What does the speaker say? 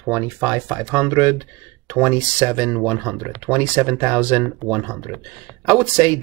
25,500, 27,100, 27,100. I would say